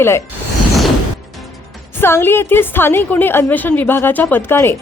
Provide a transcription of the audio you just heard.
केलंय. सांगली येथील स्थानिक गुन्हे अन्वेषण विभागाच्या पथकाने.